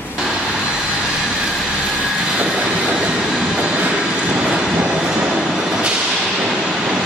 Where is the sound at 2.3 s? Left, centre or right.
Right.